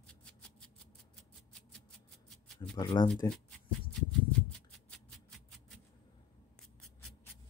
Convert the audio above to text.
El parlante.